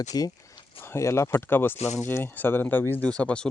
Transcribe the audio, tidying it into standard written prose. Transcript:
की याला फटका बसला, म्हणजे साधारणतः 20 दिवसापासून.